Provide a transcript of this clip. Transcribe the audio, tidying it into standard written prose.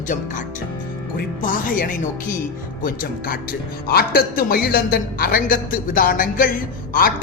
கொஞ்சம் காற்று, குறிப்பாக என்னை நோக்கி கொஞ்சம் காற்று. ஆட்டத்து மயிலந்தன் அரங்கத்து விதானங்கள்.